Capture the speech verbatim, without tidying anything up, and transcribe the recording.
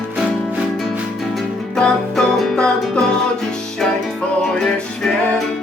Tato, tato, dzisiaj twoje święto.